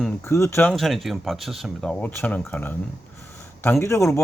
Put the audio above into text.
그 저항선이 지금 받쳤습니다. 5,000원 칸은. 단기적으로.